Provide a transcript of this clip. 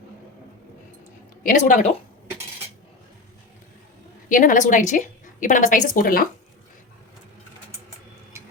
எண்ணெய் சூடாகட்டும். எண்ணெய் நல்லா சூடாயிடுச்சு. இப்போ நம்ம ஸ்பைசஸ் போட்டுடலாம்.